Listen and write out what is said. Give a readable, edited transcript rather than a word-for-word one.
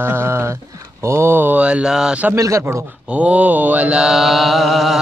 ओ अल्लाह, सब मिलकर पढ़ो। ओ अल्लाह।